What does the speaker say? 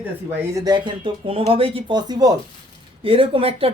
ভাই, এই যে দেখেন তো, কোনোভাবেই কি পসিবল এরকম একটা?